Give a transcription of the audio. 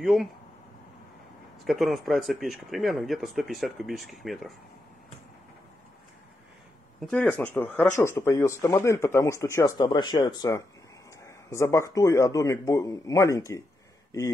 Объем, с которым справится печка, примерно где-то 150 кубических метров. Интересно, что хорошо, что появилась эта модель, потому что часто обращаются за бахтой, а домик маленький. И